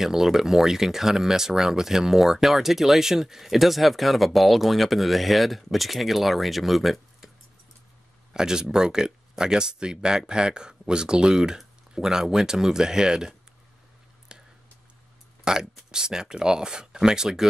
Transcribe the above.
Him a little bit more. You can kind of mess around with him more. Now articulation, it does have kind of a ball going up into the head, but you can't get a lot of range of movement. I just broke it. I guess the backpack was glued. When I went to move the head, I snapped it off. I'm actually good.